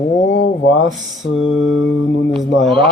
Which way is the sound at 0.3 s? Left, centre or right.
Left.